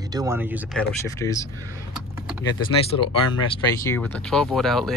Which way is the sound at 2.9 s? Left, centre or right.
Left.